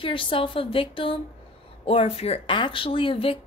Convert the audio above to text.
Yourself a victim, or if you're actually a victim.